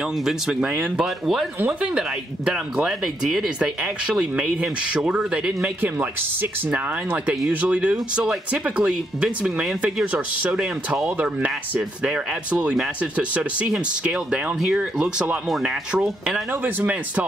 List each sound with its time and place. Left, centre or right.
0.2 s speech: centre
5.8 s speech: right